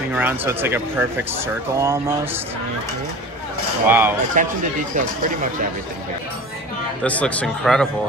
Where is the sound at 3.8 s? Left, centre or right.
Centre.